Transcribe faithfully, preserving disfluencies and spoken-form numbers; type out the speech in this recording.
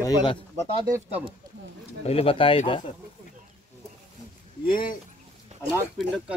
वही बात। बता दे तब। पहले बताए था। ये अनाथ पिंडक का।